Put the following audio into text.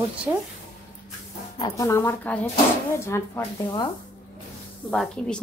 হচ্ছে। এখন আমার কাজ হচ্ছে ঝাঁটফাট দেওয়া, বাকি।